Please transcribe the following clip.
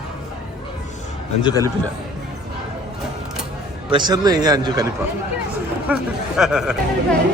അഞ്ചു കലിപ്പില്ല. വിശന്ന് കഴിഞ്ഞാൽ അഞ്ചു കലിപ്പ.